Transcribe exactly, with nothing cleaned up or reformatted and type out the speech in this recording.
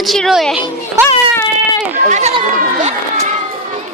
치료해.